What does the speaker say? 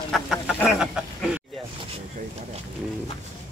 Ừ.